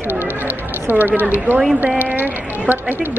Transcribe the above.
So we're gonna be going there. But I think